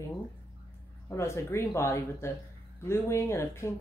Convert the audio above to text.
Wing. Oh no, it's a green body with a blue wing and a pink